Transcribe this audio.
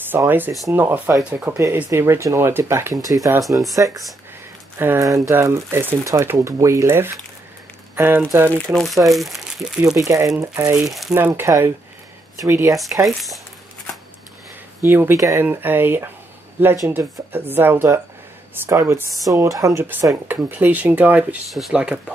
Size. It's not a photocopy, it is the original I did back in 2006, and it's entitled WeLive. And you can also, you'll be getting a Namco 3DS case. You will be getting a Legend of Zelda Skyward Sword 100% completion guide, which is just like a